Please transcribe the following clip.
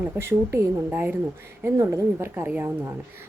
Shoot ചെയ്യുന്നുണ്ടായിരുന്നു എന്നുള്ളതും ഇവർക്കറിയാവുന്നതാണ്.